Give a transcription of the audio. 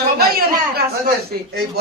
সবাই অনেক কাজ করছে। এই।